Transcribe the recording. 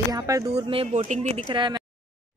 यहाँ पर दूर में बोटिंग भी दिख रहा है।